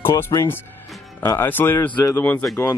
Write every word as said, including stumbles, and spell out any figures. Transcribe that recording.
Coil springs, uh, isolators, they're the ones that go on.